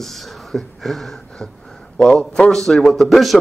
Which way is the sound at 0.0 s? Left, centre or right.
Centre.